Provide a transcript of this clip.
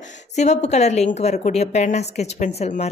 சிவப்பு colour link வரக்கூடிய பேனா, ஸ்கெட்ச் பென்சில்.